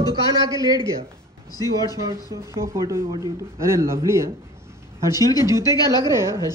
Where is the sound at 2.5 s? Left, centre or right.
Centre.